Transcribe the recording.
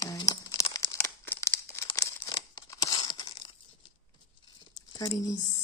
Carinissimo.